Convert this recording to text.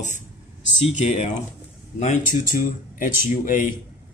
CKL 922 HUA.